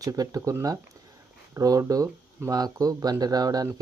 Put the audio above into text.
పెట్టుకున్న రోడ్డు మాకు బండి రావడానికి.